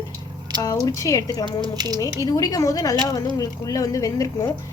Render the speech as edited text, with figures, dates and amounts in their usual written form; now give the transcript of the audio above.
உரிச்சு எடுத்துக்கலாம் 3 முட்டையுமே. இது உரிக்கும் போது நல்லா வந்து உங்களுக்கு உள்ளே வந்து வெந்திருக்கணும்.